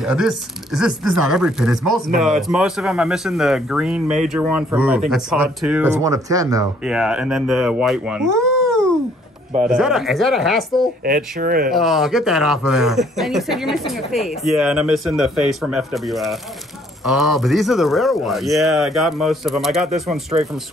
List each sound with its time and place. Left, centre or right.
0.0 s speech: centre
9.5 s speech: right
9.8 s speech: centre
11.1 s speech: right
11.7 s speech: centre